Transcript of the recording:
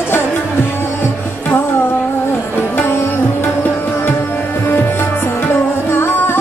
है और मैं हूँ सलोना।